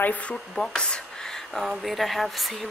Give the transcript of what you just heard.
Dry fruit box where I have saved.